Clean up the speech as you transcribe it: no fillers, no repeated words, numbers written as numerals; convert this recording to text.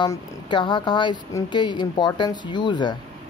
कहाँ कहाँ इनके इम्पोर्टेंस यूज़ है।